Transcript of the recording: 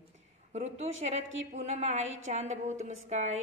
ऋतु शरद की पूनम आई, चांद बहुत मुस्काए.